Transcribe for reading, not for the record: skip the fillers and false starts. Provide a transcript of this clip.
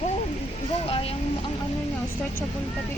Go ay, ang ano niya, stretchable pati.